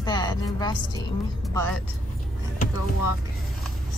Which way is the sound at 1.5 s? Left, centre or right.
Centre.